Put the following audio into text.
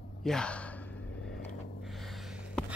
Yeah.